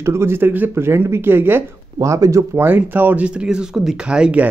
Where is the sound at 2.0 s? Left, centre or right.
Right.